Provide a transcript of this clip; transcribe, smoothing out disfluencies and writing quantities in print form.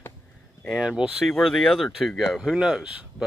And we'll see where the other two go. Who knows?